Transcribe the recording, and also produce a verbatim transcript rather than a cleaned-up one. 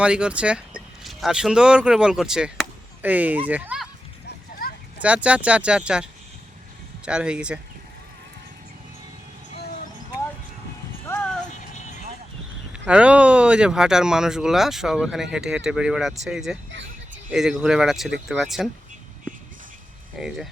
মারি করছে আর সুন্দর করে বল করছে। এই যে চার চার চার চার চার চার হয়ে গেছে। আর ওই যে ভাটার মানুষগুলা সব ওখানে হেঁটে হেঁটে বেরিয়ে বেড়াচ্ছে। এই যে এই যে ঘুরে বেড়াচ্ছে, দেখতে পাচ্ছেন। এই যে।